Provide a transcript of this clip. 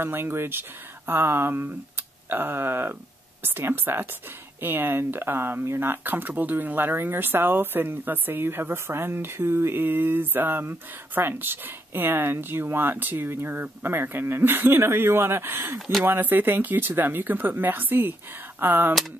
Language stamp set, and you're not comfortable doing lettering yourself, and let's say you have a friend who is French and you want to, and you're American, and you know, you want to say thank you to them, you can put merci.